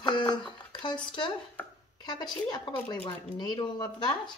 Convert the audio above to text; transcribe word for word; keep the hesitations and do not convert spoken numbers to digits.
Her coaster cavity. I probably won't need all of that.